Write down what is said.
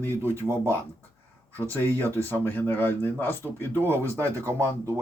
Йдуть ва-банк, що це і є той самий генеральний наступ. І друге, ви знаєте, командування.